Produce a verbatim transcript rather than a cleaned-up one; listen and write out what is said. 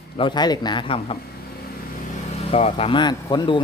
เราใช้เหล็กหนาทำครับ ก็สามารถค้นดู